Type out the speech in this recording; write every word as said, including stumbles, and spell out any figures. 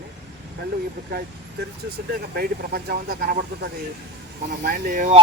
కళ్ళు ఇప్పుడు క- తెరిచి చూస్తుంటే ఇంకా బయట ప్రపంచం అంతా కనబడుతుంటుంది. మన మైండ్లో ఏవో.